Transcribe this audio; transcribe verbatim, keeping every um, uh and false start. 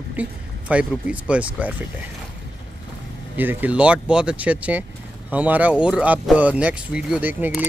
Fifty five rupees per square feet है। ये देखिए लॉट बहुत अच्छे अच्छे हैं हमारा। और आप नेक्स्ट वीडियो देखने के लिए।